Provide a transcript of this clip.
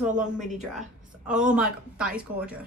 A long midi dress. Oh my god, that is gorgeous.